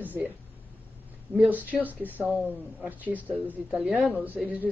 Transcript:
Meus tios, que são artistas italianos, eles